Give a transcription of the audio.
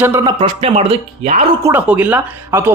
ಜನರನ್ನ ಪ್ರಶ್ನೆ ಮಾಡೋದಕ್ಕೆ ಯಾರೂ ಕೂಡ ಹೋಗಿಲ್ಲ ಅಥವಾ.